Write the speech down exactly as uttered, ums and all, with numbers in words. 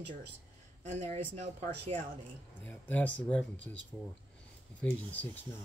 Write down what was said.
And there is no partiality. Yep, that's the references for Ephesians six nine.